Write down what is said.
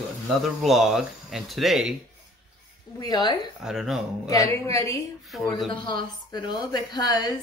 Another vlog, and today we are, I don't know, getting ready for the hospital because